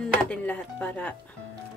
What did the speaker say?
Natin lahat para.